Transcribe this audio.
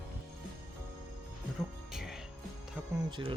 이렇게 타공지를.